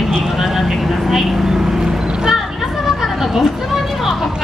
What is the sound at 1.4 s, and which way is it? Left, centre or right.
Vehicle, right.